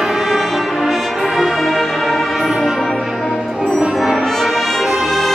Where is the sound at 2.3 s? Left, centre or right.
Centre.